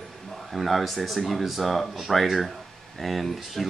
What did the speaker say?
I mean, obviously I said he was a writer, and he